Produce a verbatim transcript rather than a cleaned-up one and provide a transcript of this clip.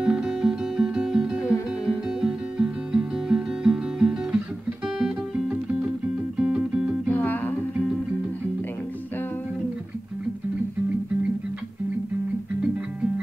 Mm-hmm. I think so.